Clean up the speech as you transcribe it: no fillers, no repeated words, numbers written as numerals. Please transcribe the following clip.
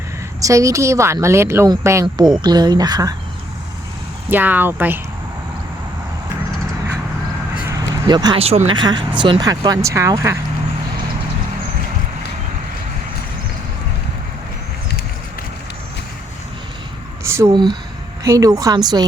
ใช้วิธีหว่านเมล็ดลงแปลงปลูกเลยนะคะ ยาวไป เดี๋ยวพาชมนะคะสวนผักตอนเช้าค่ะ ซูมให้ดูความสวย